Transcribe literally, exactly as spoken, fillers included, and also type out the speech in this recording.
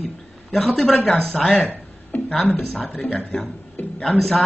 يا خطيب رجع الساعات. يا عم ده الساعات رجعت يا عم، يا عم الساعات.